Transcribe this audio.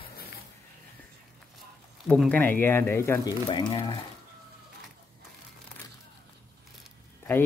Bung cái này ra để cho anh chị các bạn thấy.